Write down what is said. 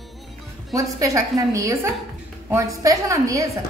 Vou despejar aqui na mesa. Ó, despeja na mesa.